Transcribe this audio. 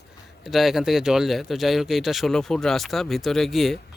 এটা এখান থেকে জল যায়। তো যাই হোক, এইটা 16 ফুট রাস্তা, ভিতরে গিয়ে।